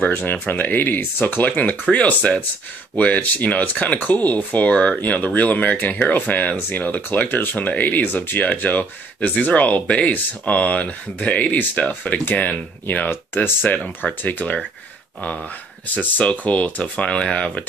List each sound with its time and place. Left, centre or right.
0.1 s speech: left
14.0 s speech: centre
14.4 s speech: left
15.9 s speech: left